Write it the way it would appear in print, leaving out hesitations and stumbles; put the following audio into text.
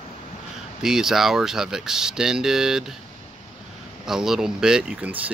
These hours have extended a little bit. You can see.